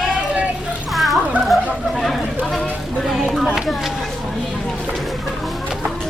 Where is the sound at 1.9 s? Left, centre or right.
Centre.